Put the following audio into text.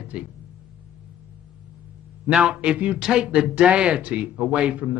Now, if you take the deity away from the